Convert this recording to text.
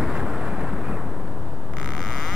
(no speech)